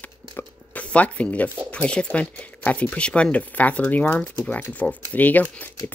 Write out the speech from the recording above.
Flexing, you just push this button, faster you push the button, the faster the arms move back and forth. So there you go. It's